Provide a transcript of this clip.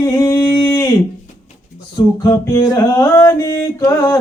सुख पेरणी.